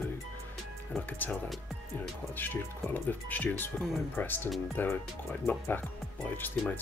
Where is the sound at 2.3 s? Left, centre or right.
Left.